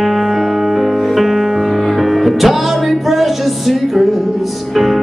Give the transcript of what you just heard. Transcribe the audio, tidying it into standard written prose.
And taught me precious secrets.